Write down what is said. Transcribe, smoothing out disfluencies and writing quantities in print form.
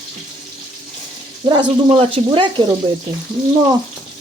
Зразу думала, чебуреки робити. Но.